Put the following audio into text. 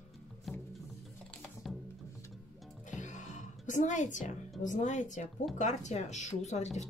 Вы знаете, по карте Шу, смотрите,